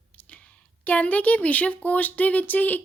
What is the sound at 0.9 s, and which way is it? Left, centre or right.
Speech, left.